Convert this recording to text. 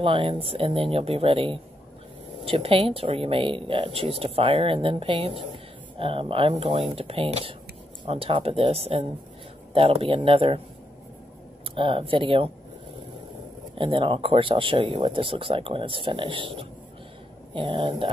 Lines, and then you'll be ready to paint, or you may choose to fire and then paint. I'm going to paint on top of this, and that'll be another video. And then, of course, I'll show you what this looks like when it's finished. And